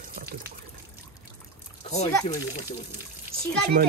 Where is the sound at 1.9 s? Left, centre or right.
Centre.